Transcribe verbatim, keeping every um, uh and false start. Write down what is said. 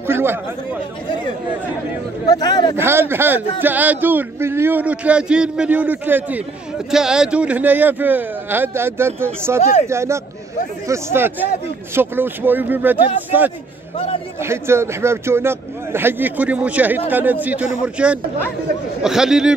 كل واحد بحال بحال التعادل مليون وثلاثين مليون وثلاثين التعادل هنايا في هاد هاد الصديق تاعنا في سطات، سوق الأسبوعي بمدينة سطات، حيت الحباب تاعنا. نحيي كل مشاهد قناة زيتون مرجان. خليني.